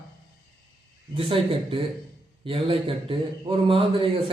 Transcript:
திசைக்கட்டு, எல்லைக்கட்டு, ஒரு மாந்திரிக.